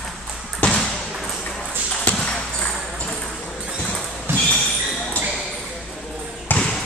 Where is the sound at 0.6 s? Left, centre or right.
Left.